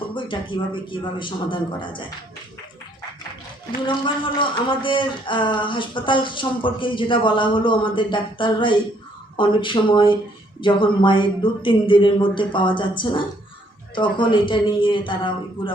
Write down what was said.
করবো, এটা কিভাবে কিভাবে সমাধান করা যায়। 2 নম্বর হলো আমাদের হাসপাতাল সম্পর্কে যেটা বলা হলো, আমাদের ডাক্তাররাই অনেক সময় যখন মায়ের দুধ 3 দিনের মধ্যে পাওয়া যাচ্ছে না, তখন এটা নিয়ে তারা ওই গুঁড়া।